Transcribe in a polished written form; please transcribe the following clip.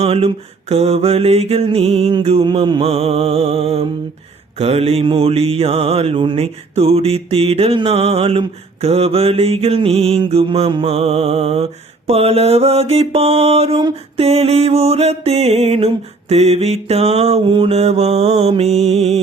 நாளும் கவலைகள் நீங்கும் அம்மா. கலைமொழியால் உன்னை துடித்திடல் நாளும் கவலைகள் நீங்கும் அம்மா. பல வகை பாரும் தெளிவுற தேனும் தெவிட்டா உணவாமே.